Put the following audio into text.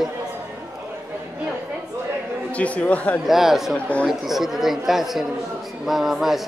Muchísimos años. Claro, son como 27, 30 años, más.